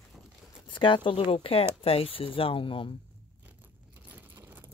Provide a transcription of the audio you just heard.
It's got the little cat faces on them.